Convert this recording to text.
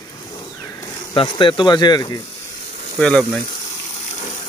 রাস্তা এত বাজে আর কি, কই লাভ নাই।